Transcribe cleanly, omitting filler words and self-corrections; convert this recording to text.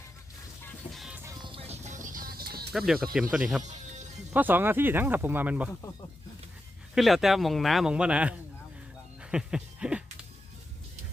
แป๊บเดียวกับเตรียมตัวนี้ครับเพราะ2 นาทีทั้งครับผมมามันบอก คือแล้วแต่มองหน้ามองบ่นะ น้ำบาง